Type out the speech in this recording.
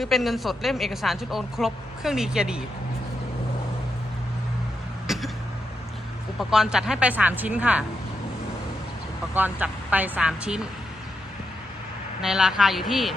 เป็นเงินสดเล่มเอกสารชุดโอนครบเครื่องดีเกียร์ดี อุปกรณ์จัดให้ไป 3 ชิ้นค่ะ อุปกรณ์จัดไป 3 ชิ้น ในราคาอยู่ที่